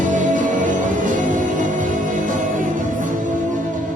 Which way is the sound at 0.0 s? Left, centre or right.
Right.